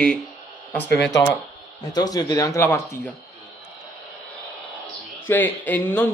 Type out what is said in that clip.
Aspetta, metto così per vedere anche la partita. Cioè, e non.